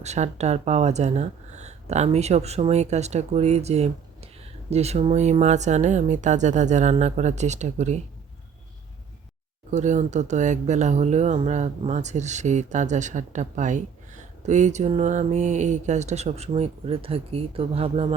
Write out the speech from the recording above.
স্বাদটা আর পাওয়া যায় না। তা আমি সব সময় এই কাজটা করি যে যে সময় মাছ আনে আমি তাজা তাজা রান্না করার চেষ্টা করি, করে অন্তত একবেলা হলেও আমরা মাছের সেই তাজা স্বাদটা পাই। তো এই জন্য আমি এই কাজটা সবসময় করে থাকি। তো ভাবলাম।